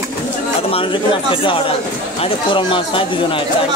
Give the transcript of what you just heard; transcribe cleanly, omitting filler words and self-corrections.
এত মানুষ তো মাছ খেতে হয় না, আমি তো কোরাল মাছ নাই দুজন।